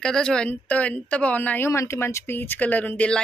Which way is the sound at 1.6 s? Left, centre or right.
Left.